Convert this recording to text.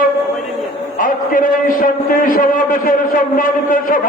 আজকের এই শান্তি সমাবেশের সম্মানিত সভা।